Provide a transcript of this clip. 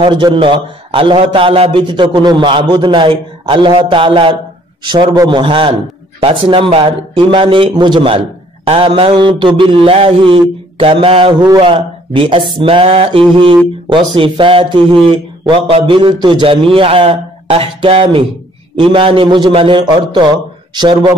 জন্য আল্লাহ তাআলা ব্যতীত কোনো মাবুদ নাই, আল্লাহ তাআলা সর্বমহান। 5 নাম্বার ইমানে মুজমাল, আমানতু বিল্লাহি কামা হুয়া বিআসমাইহি ওয়া সিফাতিহি ওয়া কাবিলতু জামিআ আহকামিহি। ইমানে মুজমালের অর্থ সর্ব